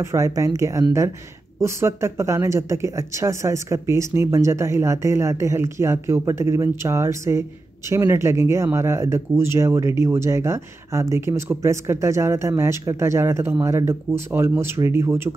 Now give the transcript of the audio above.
Fry pan के अंदर उस वक्त तक पकाना है जब तक कि अच्छा सा इसका पेस्ट नहीं बन जाता। हिलाते हिलाते हल्की आग के ऊपर तकरीबन 4 से 6 मिनट लगेंगे, हमारा डकूस जो है वो रेडी हो जाएगा। आप देखिए मैं इसको प्रेस करता जा रहा था, मैश करता जा रहा था, तो हमारा डकूस ऑलमोस्ट रेडी हो चुका।